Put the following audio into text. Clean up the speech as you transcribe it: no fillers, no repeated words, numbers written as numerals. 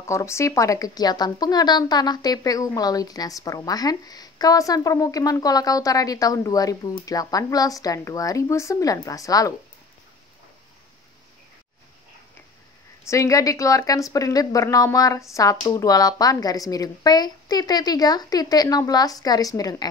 Korupsi pada kegiatan pengadaan tanah TPU melalui Dinas Perumahan Kawasan Permukiman Kolaka Utara di tahun 2018 dan 2019 lalu. Sehingga dikeluarkan Sprindik bernomor 128 garis miring P.3.16 garis miring.